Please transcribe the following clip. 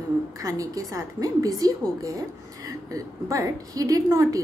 खाने के साथ में बिजी हो गए। But he did not eat.